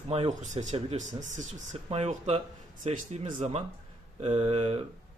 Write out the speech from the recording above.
Sıkma yoku seçebilirsiniz. Sıkma yok da seçtiğimiz zaman.